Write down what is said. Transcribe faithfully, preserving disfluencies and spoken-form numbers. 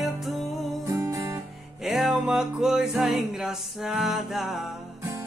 É uma coisa engraçada.